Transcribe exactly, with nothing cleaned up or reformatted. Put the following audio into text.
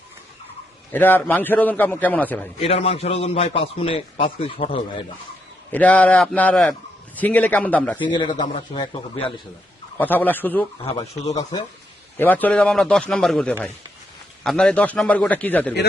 এটার মাংসের ওজন কেমন- কেমন আছে ভাই? এটার মাংসের ওজন ভাই পাঁচ মনে পাঁচ কেজি শর্ট হবে ভাই এটা। এটার আপনার সিঙ্গেলে কেমন দাম রাখছে? সিঙ্গেল এটার দাম রাখছি ভাই এক লক্ষ বিয়াল্লিশ হাজার। কথা বলার সুযোগ? হ্যাঁ ভাই, সুযোগ আছে। এবার চলে যাবো আমরা দশ নম্বর গরুতে ভাই। আপনার এই দশ নম্বর গরুটা কি জাতের গরু?